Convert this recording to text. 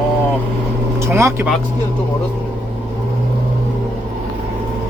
정확히 맞추기는 좀 어렵습니다.